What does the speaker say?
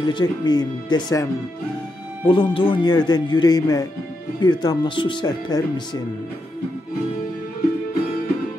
Bilecek miyim desem, bulunduğun yerden yüreğime bir damla su serper misin?